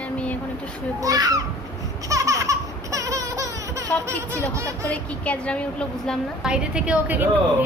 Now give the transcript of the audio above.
আমি এখন একটু শুয়ে পড়েছি। সব ঠিক ছিল, হঠাৎ করে কি ক্যাজরামি উঠলো বুঝলাম না। বাইরে থেকে ওকে কিন্তু।